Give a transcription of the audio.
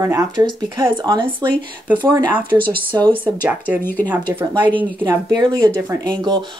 And afters, because honestly, before and afters are so subjective. You can have different lighting, you can have barely a different angle.